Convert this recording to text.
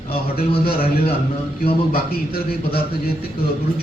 हॉटेलमधलं राहिलेलं अन्न किंवा मग बाकी इतर काही पदार्थ जे आहेत ते करून.